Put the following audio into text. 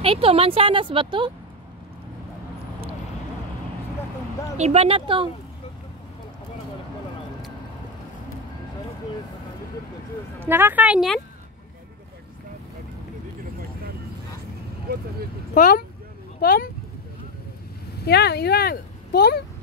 Ito, mansanas ba to? Iba na to. Nakakain yan? Pom? Pom? Yeah, you are pom?